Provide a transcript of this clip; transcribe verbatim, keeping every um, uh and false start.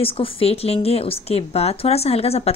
इसको फेंट लेंगे। उसके बाद थोड़ा सा हल्का सा पतला।